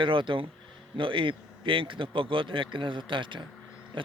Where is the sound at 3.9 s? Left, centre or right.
Right.